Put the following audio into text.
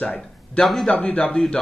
Www.